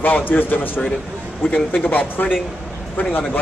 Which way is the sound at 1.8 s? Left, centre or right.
Left.